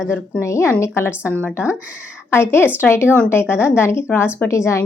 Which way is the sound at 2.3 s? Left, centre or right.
Left.